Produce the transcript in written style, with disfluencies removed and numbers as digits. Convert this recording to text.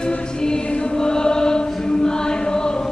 Beauty in the world through my own.